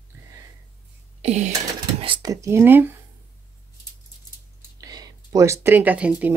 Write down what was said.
Este tiene pues 30 centímetros.